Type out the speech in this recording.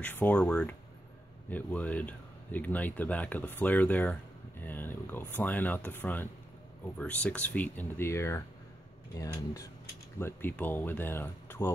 Forward, it would ignite the back of the flare there, and it would go flying out the front over 6 feet into the air and let people within a 12